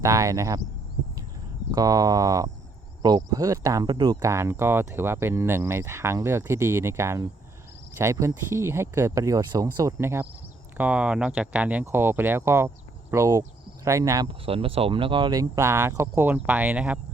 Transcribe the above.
ใต้นะครับ ก็ ปลูกพืชตามฤดูกาลก็ถือว่าเป็นหนึ่งในทางเลือกที่ดีในการ ใช้พื้นที่ให้เกิดประโยชน์สูงสุดนะครับ ก็นอกจากการเลี้ยงโคไปแล้วก็ปลูกไรนาสวนผสม แล้วก็เลี้ยงปลาควบคู่กันไปนะครับ